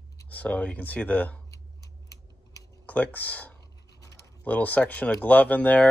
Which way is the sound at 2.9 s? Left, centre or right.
Left.